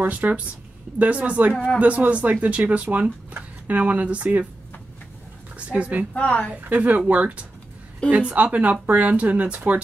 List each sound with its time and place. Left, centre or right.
0.0 s speech: right
5.7 s speech: right
6.1 s a woman's voice: left
6.7 s speech: right